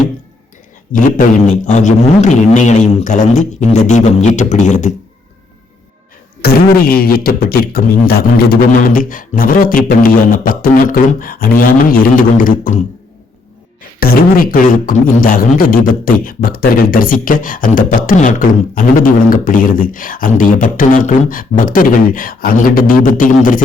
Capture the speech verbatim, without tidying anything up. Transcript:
இலுப்ப எண்ணெய் ஆகிய மூன்று எண்ணெய்களையும் கலந்து இந்த தீபம் ஏற்றப்படுகிறது. கருவறையில் ஏற்றப்பட்டிருக்கும் இந்த அகண்ட தீபமானது நவராத்திரி பண்டிகையான பத்து நாட்களும் அணையாமல் எரிந்து கொண்டிருக்கும். கருவறைக்குள் இருக்கும் இந்த அகண்ட தீபத்தை பக்தர்கள் தரிசிக்க அந்த பத்து நாட்களும் அனுமதி வழங்கப்படுகிறது. அந்த பத்து நாட்களும் பக்தர்கள் அகண்ட தீபத்தையும் தரிசி.